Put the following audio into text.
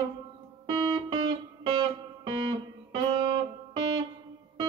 (no speech)